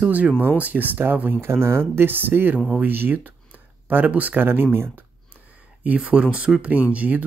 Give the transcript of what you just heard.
Seus irmãos que estavam em Canaã desceram ao Egito para buscar alimento e foram surpreendidos.